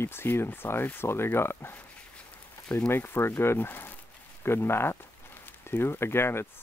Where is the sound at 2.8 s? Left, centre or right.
Left.